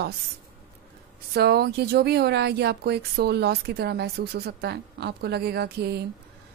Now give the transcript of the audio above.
सो ये जो भी हो रहा है, ये आपको एक सोल लॉस की तरह महसूस हो सकता है। आपको लगेगा कि